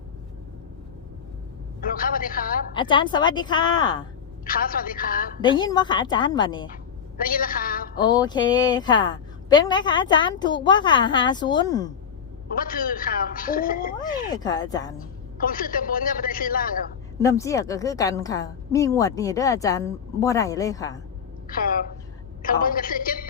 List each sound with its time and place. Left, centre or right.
1.8 s a woman's voice: centre
15.4 s a man's voice: centre
17.2 s a woman's voice: centre
21.5 s a woman's voice: centre